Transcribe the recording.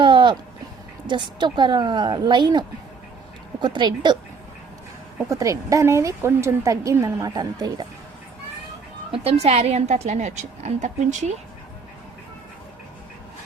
Just ఒక line, ఒక thread అనేది కొంచెం తగ్గిందనమాట, అంతే. ఇక మొత్తం శారీ అంతా అట్లనే వచ్చింది, అంతకుమించి.